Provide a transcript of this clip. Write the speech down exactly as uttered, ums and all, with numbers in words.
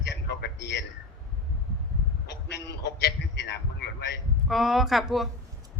เซียนเขาก็ตีน หกหนึ่งหกเจ็ดจังซี่นะมึงหล่นไว้ อ๋อค่ะปู่